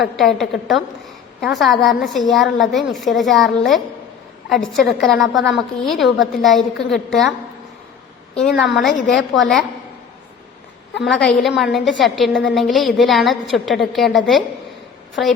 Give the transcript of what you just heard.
പെർഫെക്റ്റായിട്ട് കിട്ടും. ഞാൻ സാധാരണ ചെയ്യാറുള്ളത് മിക്സിയുടെ ജാറിൽ അടിച്ചെടുക്കലാണ്. അപ്പോൾ നമുക്ക് ഈ രൂപത്തിലായിരിക്കും കിട്ടുക. ഇനി നമ്മൾ ഇതേപോലെ നമ്മളെ കയ്യിൽ മണ്ണിന്റെ ചട്ടി ഉണ്ടെന്നുണ്ടെങ്കിൽ ഇതിലാണ് ഇത് ചുട്ടെടുക്കേണ്ടത്. ഫ്രൈ